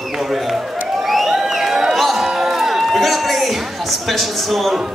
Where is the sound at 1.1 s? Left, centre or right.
Centre.